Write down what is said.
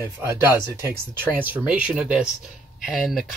Does. It takes the transformation of this and the